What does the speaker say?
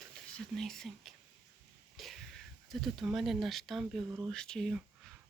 Тут ось однесенькі. Це тут у мене на штамбі вирощую.